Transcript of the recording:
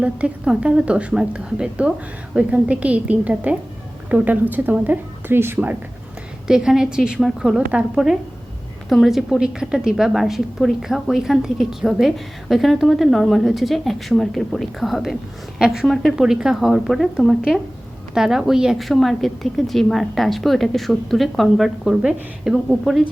থেকে তোমাকে আরও 10 মার্ক দেওয়া হবে। তো ওইখান থেকে এই তিনটাতে টোটাল হচ্ছে তোমাদের 30 মার্ক। তো এখানে 30 মার্ক হলো। তারপরে তোমরা যে পরীক্ষাটা দিবা, বার্ষিক পরীক্ষা, ওইখান থেকে কী হবে? ওইখানে তোমাদের নর্মাল হচ্ছে যে 100 মার্কের পরীক্ষা হবে। 100 মার্কের পরীক্ষা হওয়ার পরে তোমাকে তারা ওই 100 মার্কের থেকে যে মার্কটা আসবে ওইটাকে 70-এ কনভার্ট করবে এবং উপরে।